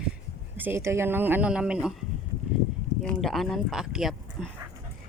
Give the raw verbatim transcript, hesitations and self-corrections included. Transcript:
Kasi ito yun ang ano namin oh. Yung daanan paakyat.